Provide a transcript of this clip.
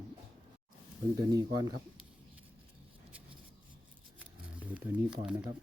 เบิ่งตัวนี้ก่อนครับ ดูตัวนี้ก่อนนะครับ